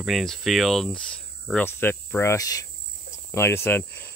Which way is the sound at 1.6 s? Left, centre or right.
Left.